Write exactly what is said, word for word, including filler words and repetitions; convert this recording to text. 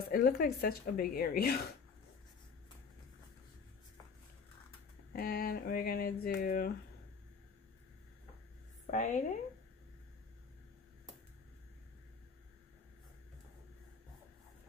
It looked like such a big area. And we're gonna do Friday.